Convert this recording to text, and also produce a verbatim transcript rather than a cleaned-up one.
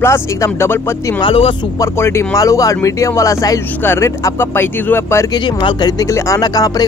Plus एकदम double पत्ती माल होगा, सुपर क्वालिटी माल होगा और मीडियम वाला साइज, उसका रेट आपका पैंतीस रुपए पर केजी। माल खरीदने के लिए आना कहाँ पर?